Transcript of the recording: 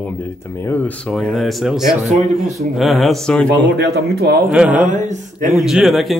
Kombi ali também. O sonho, né? Esse é o sonho. É sonho de consumo. Aham, sonho O valor dela tá muito alto, mas é linda. Um dia, né? Quem